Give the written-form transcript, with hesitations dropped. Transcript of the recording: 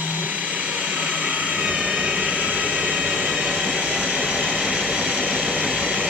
(no speech)